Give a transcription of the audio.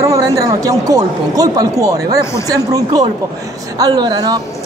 Roma prende Ranocchia è un colpo al cuore, però è pur sempre un colpo. Allora, no.